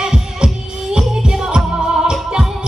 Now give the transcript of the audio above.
นี้จะบอกจัง